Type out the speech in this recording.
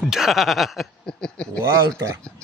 Da. O alta.